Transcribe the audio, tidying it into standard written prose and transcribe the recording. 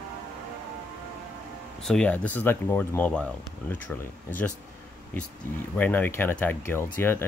So yeah, this is like LordsMobile, literally. It's just, right now you can't attack guilds yet, I